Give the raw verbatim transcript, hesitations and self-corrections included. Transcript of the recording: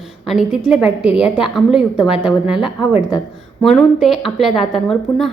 आणि तिथले बॅक्टेरिया त्या आम्लयुक्त वातावरणाला आवडतात, म्हणून ते आपल्या दातांवर पुन्हा.